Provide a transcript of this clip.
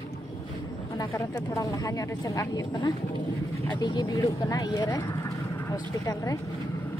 ᱚᱱᱟ ᱠᱟᱨᱚᱱ ᱛᱮ ᱛᱷᱚᱲᱟ ᱞᱟᱦᱟ ᱧᱚᱜ ᱨᱮ ᱪᱟᱞᱟᱜ ᱦᱩᱭᱩᱜ ᱠᱟᱱᱟ᱾ ᱟᱹᱰᱤ ᱜᱮ ᱵᱷᱤᱲᱚᱜ ᱠᱟᱱᱟ ᱤᱭᱟᱹᱨᱮ, ᱦᱚᱥᱯᱤᱴᱟᱞ ᱨᱮ᱾